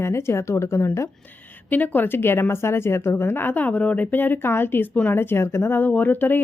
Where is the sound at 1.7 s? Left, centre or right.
Left.